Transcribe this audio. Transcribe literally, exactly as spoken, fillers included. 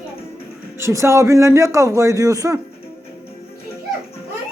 Şimdi sen abinle niye kavga ediyorsun? Çünkü.